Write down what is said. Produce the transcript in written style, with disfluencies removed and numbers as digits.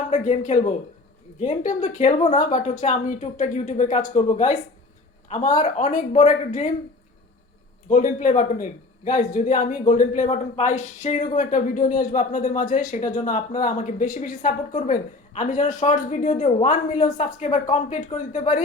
আমরা গেম খেলবো। গেম টেম তো খেলবো না, বাট হচ্ছে আমি টুকটাক ইউটিউবের কাজ করবো। গাইস, আমার অনেক বড় একটা dream golden play বাটনের। গাইস, যদি আমি golden play button পাই, সেই রকম একটা ভিডিও নিয়ে আসবো আপনাদের মাঝে। সেটার জন্য আপনারা আমাকে বেশি বেশি সাপোর্ট করবেন। আমি যেন শর্টস ভিডিও দিয়ে 1 million subscriber complete করে দিতে পারি।